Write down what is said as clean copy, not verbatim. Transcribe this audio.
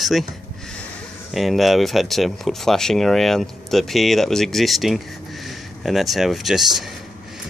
And we've had to put flashing around the pier that was existing, and that's how we've just